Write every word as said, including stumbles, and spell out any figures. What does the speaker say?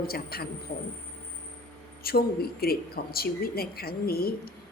จะผ่านพ้น ช่วงวิกฤตของชีวิตในครั้งนี้